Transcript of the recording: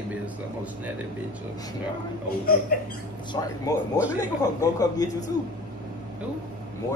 Bitch, I'm gonna snap that bitch up. Over. Sorry, more than they gonna come get you too. Who? More.